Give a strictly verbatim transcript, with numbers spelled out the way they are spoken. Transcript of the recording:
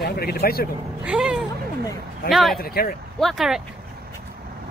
I'm gonna get the bicycle. No. I'm going after the carrot. What carrot?